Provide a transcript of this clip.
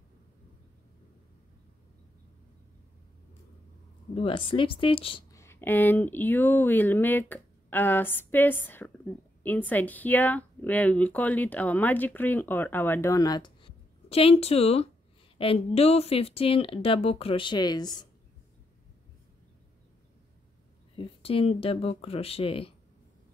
Do a slip stitch, and you will make a space inside here where we will call it our magic ring or our donut. Chain 2 and do 15 double crochets. 15 double crochet.